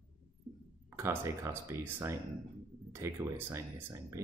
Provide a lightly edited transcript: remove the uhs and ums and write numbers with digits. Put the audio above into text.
Cos A, cos B, sine, take away sine A, sine B.